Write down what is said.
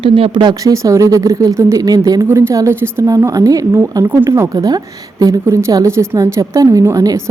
అప్పుడు అక్షయ్ శౌర్య దగ్గరికి వెళ్తుంది. నేను దేని గురించి ఆలోచిస్తున్నాను అని నువ్వు అనుకుంటున్నావు కదా, దేని గురించి ఆలోచిస్తున్నాను చెప్తాను విను అని.